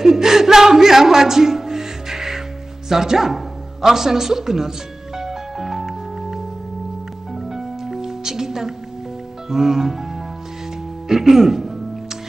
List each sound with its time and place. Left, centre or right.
0.0 s music: centre
11.1 s music: centre